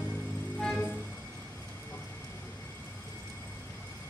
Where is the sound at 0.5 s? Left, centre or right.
Centre.